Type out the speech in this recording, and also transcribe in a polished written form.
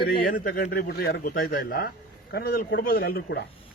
ಏನು ತಗೊಂಡ್ರಿ ಬಿಟ್ರಿ ಯಾರು ಗೊತ್ತಾಯ್ತಾ ಇಲ್ಲ. ಕನ್ನಡದಲ್ಲಿ ಕೊಡ್ಬೋದಲ್ಲ ಎಲ್ಲರೂ ಕೂಡ.